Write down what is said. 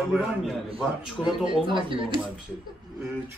Var mı yani? Var. Çikolata olmaz mı normal bir şey?